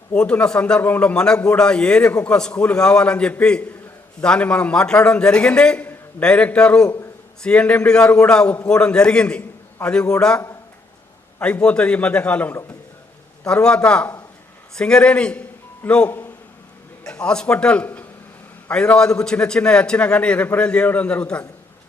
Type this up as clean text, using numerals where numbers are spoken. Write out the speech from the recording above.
పోతున్న సందర్భంలో మనకు కూడా ఏరియాకు ఒక స్కూల్ కావాలని చెప్పి దాన్ని మనం మాట్లాడడం జరిగింది. డైరెక్టరు C&MD గారు కూడా ఒప్పుకోవడం జరిగింది. అది కూడా అయిపోతుంది ఈ మధ్యకాలంలో. తర్వాత సింగరేణిలో హాస్పిటల్ హైదరాబాద్కు చిన్న చిన్న వచ్చినా కానీ రిఫరల్ చేయడం జరుగుతుంది.